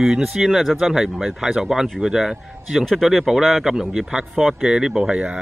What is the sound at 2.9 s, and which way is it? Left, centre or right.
Speech, centre.